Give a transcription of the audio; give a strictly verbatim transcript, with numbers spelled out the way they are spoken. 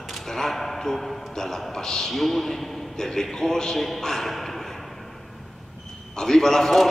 Attratto dalla passione delle cose ardue. Aveva la forza.